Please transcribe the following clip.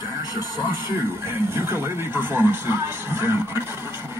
Dash of soft shoe and ukulele performances. Then October